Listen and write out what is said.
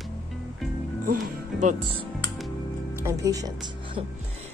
But I'm patient.